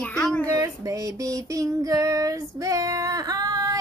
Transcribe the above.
Fingers, baby fingers, where are